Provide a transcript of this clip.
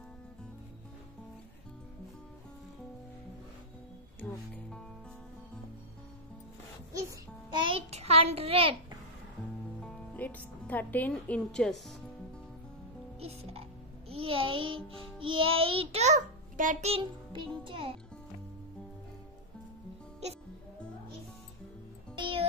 Okay. It's 800. It's 13 inches. It's 8 13 inches. It's.